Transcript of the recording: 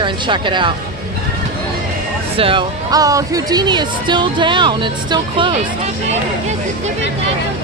And check it out. So, oh, Houdini is still down. It's still closed.